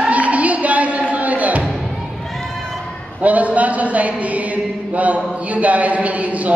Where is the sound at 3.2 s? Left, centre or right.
Right.